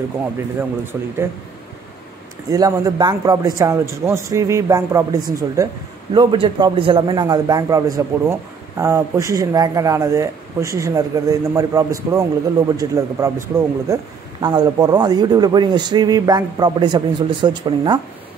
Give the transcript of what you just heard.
இருக்கும் அப்படின்றத உங்களுக்கு சொல்லிக்கிட்டு, இதெல்லாம் வந்து bank properties channel வச்சுருக்கோம். ஸ்ரீவி பேங்க் ப்ராப்பர்ட்டிஸ்னு சொல்லிட்டு low budget properties எல்லாமே நாங்கள் அது பேங்க் ப்ராப்பர்ட்டிஸில் போடுவோம். பொசிஷன் வேக்கண்ட் ஆனது, பொசிஷனில் இருக்கிறது, இந்த மாதிரி ப்ராப்பர்ட்டிஸ் கூட உங்களுக்கு லோ பட்ஜெட்டில் இருக்க ப்ராப்பர்ட்டிஸ் கூட உங்களுக்கு நாங்கள் அதில் போடுறோம். அது யூடியூப்பில் போய் நீங்கள் ஸ்ரீவி பேங்க் ப்ராப்பர்ட்டிஸ் அப்படின்னு சொல்லிட்டு சர்ச் பண்ணிங்கன்னா.